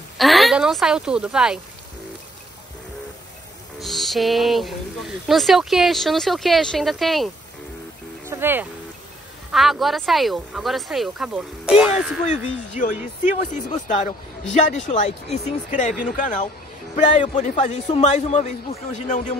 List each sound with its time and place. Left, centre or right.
0.2 s speech: centre
3.8 s speech: centre
8.3 s speech: centre
12.3 s speech: left